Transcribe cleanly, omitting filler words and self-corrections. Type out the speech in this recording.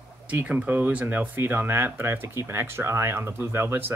decompose and they'll feed on that, but I have to keep an extra eye on the blue velvets.